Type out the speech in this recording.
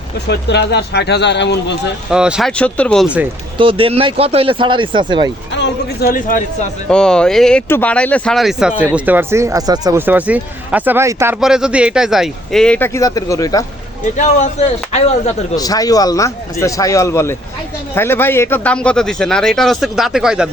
70,000 60,000 এমন বলছে। ও, 60-70 বলছে। তো দেন নাই, কত হইলে ছাড়ার ইচ্ছা আছে ভাই? আর অল্প কিছু হলেই ছাড়ার ইচ্ছা আছে। ও, একটু বাড়াইলে ছাড়ার ইচ্ছা আছে, বুঝতে পারছি। আচ্ছা আচ্ছা, বুঝতে পারছি। আচ্ছা ভাই, তারপরে যদি এটা যাই, এটা কি জাতের গরু এটা? এটাও আছে সাইওয়াল জাতের গরু। সাইওয়াল না? আচ্ছা, সাইওয়াল বলে। তাহলে ভাই এটার দাম কত দিচ্ছেন? আর এটার হচ্ছে দাঁতে কয় দাঁত?